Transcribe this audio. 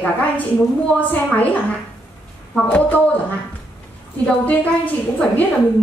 Cả các anh chị muốn mua xe máy chẳng hạn, hoặc ô tô chẳng hạn, thì đầu tiên các anh chị cũng phải biết là mình.